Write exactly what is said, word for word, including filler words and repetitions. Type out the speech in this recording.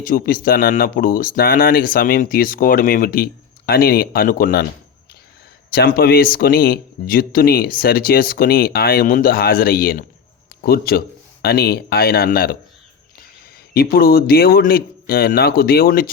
చూపిస్తానన్నప్పుడు స్నానానికి సమయం తీసుకోవడం ఏమిటి అని అనుకున్నాను. చెంప వేసుకొని జుత్తుని సరిచేసుకొని ఆయన ముందు హాజరయ్యాను. కూర్చో అని ఆయన అన్నారు. ఇప్పుడు దేవుడిని నాకు దేవుడిని.